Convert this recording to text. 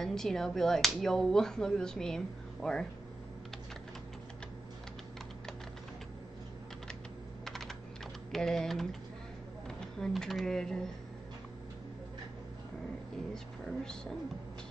You know, be like, yo, look at this meme, or getting 100 is percent.